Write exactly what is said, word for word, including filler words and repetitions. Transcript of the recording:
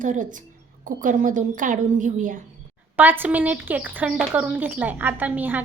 तरच कुकरमधून काढून घेऊया. पाच मिनिट केक थंड करून घेतलाय. आता मी हा.